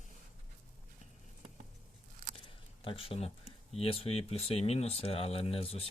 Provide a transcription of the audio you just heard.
Так що, ну, є свої плюси і мінуси, але не з усіма.